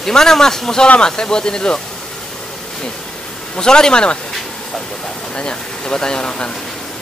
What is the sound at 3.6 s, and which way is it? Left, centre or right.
Speech, centre.